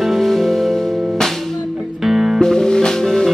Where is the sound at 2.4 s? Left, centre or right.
Centre.